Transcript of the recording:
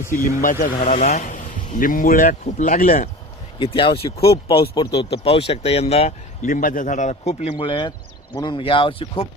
लिंबाच्या झाडाला लिंबुळ्या खूप लागल्या की त्यावर्षी खूप पाऊस पडतो. तर पाहू शकता, यंदा लिंबाच्या झाडाला खूप लिंबुळ्या आहेत, म्हणून यावर्षी खूप.